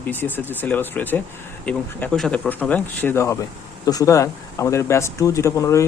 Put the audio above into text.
BCS এর যে syllabus রয়েছে এবং একই সাথে প্রশ্ন ব্যাংক সে দেওয়া হবে। তো সুতরাং আমাদের ব্যাচ 2 যেটা 15ই